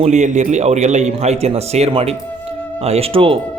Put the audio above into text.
ಮೂಲೆಯಲ್ಲಿರಲಿ ಅವರಿಗೆಲ್ಲ ಈ ಮಾಹಿತಿಯನ್ನು ಶೇರ್ ಮಾಡಿ. ಎಷ್ಟೋ.